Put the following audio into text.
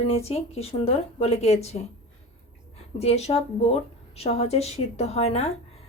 নিয়েছি, কি সুন্দর গলে গিয়েছে। যেসব বুট সহজে সিদ্ধ হয় না,